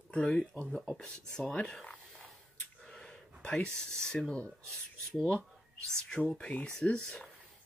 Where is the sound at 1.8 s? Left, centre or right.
Left.